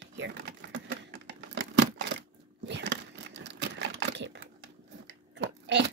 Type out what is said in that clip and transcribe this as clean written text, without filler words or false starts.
Here. Okay. Come on.